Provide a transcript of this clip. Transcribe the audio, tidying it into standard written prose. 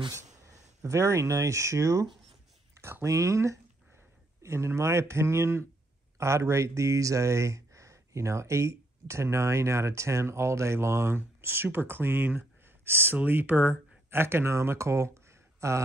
Very nice shoe, clean, and in my opinion, I'd rate these a, 8 to 9 out of 10 all day long. Super clean, sleeper, economical.